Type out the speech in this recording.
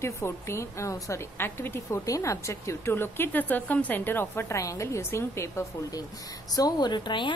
14, sorry, activity 14, objective: to locate the circumcenter of a triangle using paper folding. So ஒரு triangle.